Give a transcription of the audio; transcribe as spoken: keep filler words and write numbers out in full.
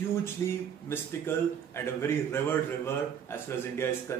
Hugely mystical and a very revered river as far as India is concerned.